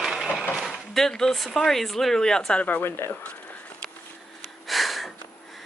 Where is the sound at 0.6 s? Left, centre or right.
Centre.